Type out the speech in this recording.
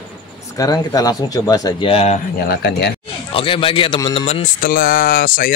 Sekarang kita langsung coba saja nyalakan ya. Oke, baik ya teman-teman, setelah saya